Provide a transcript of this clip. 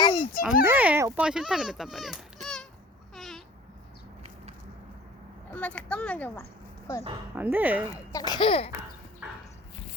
안 돼. 오빠가 싫다 그랬단 말이야. 엄마 잠깐만 줘봐. 폰. 안 돼. 잠깐.